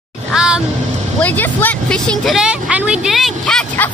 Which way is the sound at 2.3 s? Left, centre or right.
Centre.